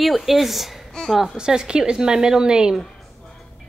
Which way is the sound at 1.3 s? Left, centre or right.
Centre.